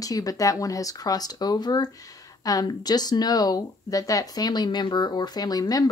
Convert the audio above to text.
To you, but that one has crossed over. Just know that that family member or family